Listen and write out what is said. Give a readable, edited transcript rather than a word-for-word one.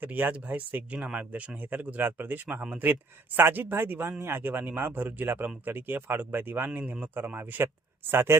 રિયાઝભાઈ શેખજીના માર્ગદર્શન હેઠળ ગુજરાત પ્રદેશ મહામંત્રી સાજિદભાઈ દિવાનની આગેવાનીમાં ભરૂચ જિલ્લા પ્રમુખ તરીકે ફારૂકભાઈ દિવાનની નિમણૂક કરવામાં આવી છે. સાથે.